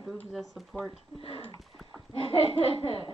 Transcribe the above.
Boobs as support.